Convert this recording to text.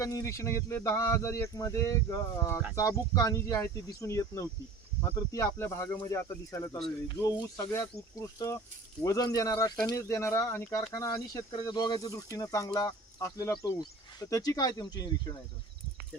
निरीक्षण घेतले, 10,001 मध्ये चाबूक कानी जी आहे ती दिसून येत नव्हती, मात्र ती आपल्या भागामध्ये आता दिसायला चालू आहे. जो ऊस सगळ्यात उत्कृष्ट वजन देणारा, टनेज देणारा आणि कारखाना आणि शेतकऱ्याच्या दोघांच्या दृष्टीनं चांगला असलेला तो ऊस, तर त्याची काय तुमची निरीक्षण आहे सर?